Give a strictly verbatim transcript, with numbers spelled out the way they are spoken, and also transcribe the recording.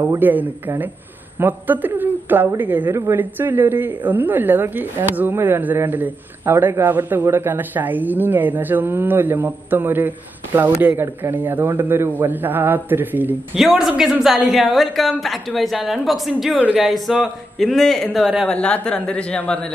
Cloudy ആയി നിൽക്കുകയാണ്. മൊത്തത്തിലൊരു ക്ലൗഡി ഗൈസ്, ഒരു വെളിച്ചമില്ല, ഒരു ഒന്നുമില്ല. അതൊക്കെ ഞാൻ സൂം ചെയ്ത് കാണിച്ചത് കണ്ടില്ലേ, അവിടെ അവിടുത്തെ വീടൊക്കെ നല്ല ഷൈനിങ് ആയിരുന്നു. പക്ഷെ ഒന്നുമില്ല, മൊത്തം ഒരു ക്ലൗഡി ആയി കിടക്കുകയാണ്. അതുകൊണ്ട് ഇന്നൊരു വല്ലാത്തൊരു feeling. Yo, what's up guys, I'm Saliha. Welcome back to my channel Unboxing Dude guys. So ഇന്ന് എന്താ പറയാ, വല്ലാത്തൊരു അന്തരീക്ഷം. ഞാൻ പറഞ്ഞില്ലേ.